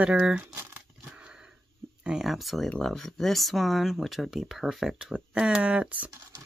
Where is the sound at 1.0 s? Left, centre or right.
Centre.